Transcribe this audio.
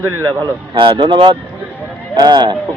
আলহামদুলিল্লাহ ভালো। হ্যাঁ, ধন্যবাদ। হ্যাঁ, খুব।